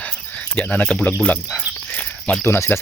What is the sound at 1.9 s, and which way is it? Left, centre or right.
Cricket, left.